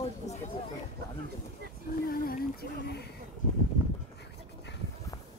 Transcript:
나는 찍을래.